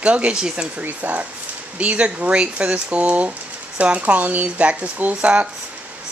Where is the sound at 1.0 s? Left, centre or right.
Right.